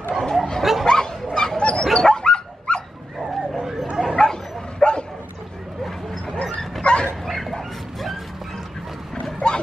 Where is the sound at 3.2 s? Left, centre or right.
Centre.